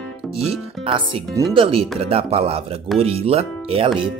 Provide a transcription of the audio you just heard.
E a segunda letra da palavra gorila é a letra